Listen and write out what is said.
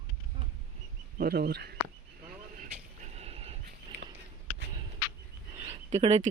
बरोबर. तिकडे.